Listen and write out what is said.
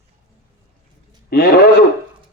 ఈరోజు.